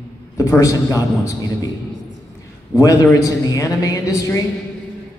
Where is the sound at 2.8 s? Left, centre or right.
Left.